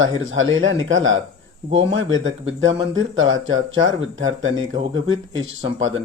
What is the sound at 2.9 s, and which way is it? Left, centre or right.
Speech, right.